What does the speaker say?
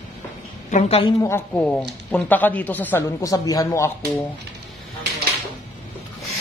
Prangkahin mo ako. Punta ka dito sa salon ko, sabihan mo ako.